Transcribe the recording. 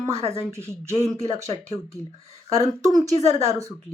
महाराजांची ही जयंती लक्षात ठेवतील, कारण तुमची जर दारू सुटली.